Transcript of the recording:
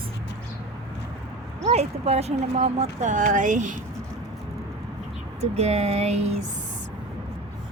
Ay, ito para siyang namamatay. Ito, guys.